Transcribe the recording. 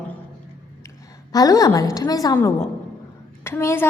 ဘာလို့ရမှာလဲ။ထမင်းစားမလို့ပေါ့။ထမင်းစား။